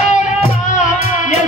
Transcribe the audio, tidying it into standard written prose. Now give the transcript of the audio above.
ये।